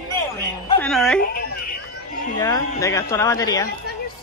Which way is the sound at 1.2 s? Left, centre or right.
Left.